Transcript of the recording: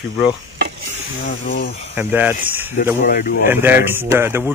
You, bro. Yeah, bro. And that's what I do. And that's the wood.